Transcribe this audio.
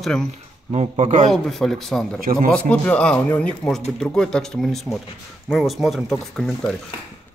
Ну, пока. Голубев Александр. Сейчас на Басклубе, у него ник может быть другой, так что мы не смотрим. Мы его смотрим только в комментариях.